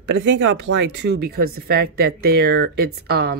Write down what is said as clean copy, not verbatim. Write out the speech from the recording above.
But I think I'll apply two because the fact that it's